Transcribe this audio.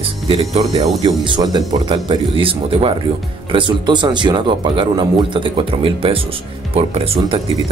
Director de audiovisual del portal Periodismo de Barrio, resultó sancionado a pagar una multa de 4,000 pesos por presunta actividad.